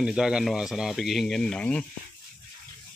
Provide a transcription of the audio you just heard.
නිදා ගන්න වාසනාව අපි ගිහින් එන්නම්.